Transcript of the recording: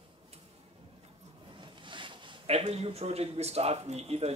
Every new project we start, we either